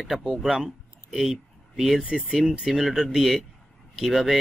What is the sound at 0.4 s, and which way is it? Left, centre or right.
Speech, centre.